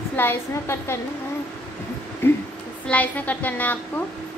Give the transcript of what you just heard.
Slice में cut करना है, स्लाइस में कट करना है आपको।